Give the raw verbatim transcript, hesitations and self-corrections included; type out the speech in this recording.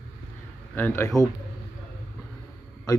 And I hope I